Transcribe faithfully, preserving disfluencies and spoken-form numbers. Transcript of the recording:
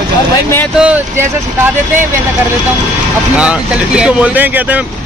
और भाई मैं तो जैसा सिखा देते हैं वैसा कर देता हूँ, अपनी हाँ, मर्जी चलती है। इसको बोलते हैं, कहते हैं।